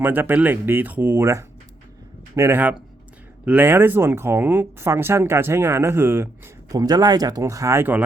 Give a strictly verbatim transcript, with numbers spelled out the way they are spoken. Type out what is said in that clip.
มันจะเป็นเหล็ก ดี ทู นะ เนี่ยนะครับ แล้วในส่วนของฟังก์ชันการใช้งานก็คือ ผมจะไล่จากตรงท้ายก่อน